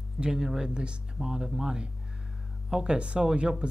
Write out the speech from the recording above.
generate this amount of money. Okay, so your